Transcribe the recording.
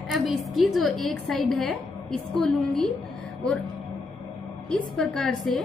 अब इसकी जो एक साइड है इसको लूंगी और इस प्रकार से।